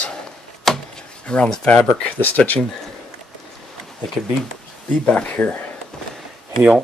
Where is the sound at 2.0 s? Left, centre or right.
Left.